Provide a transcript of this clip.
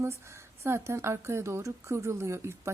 Zaten arkaya doğru kıvrılıyor ilk.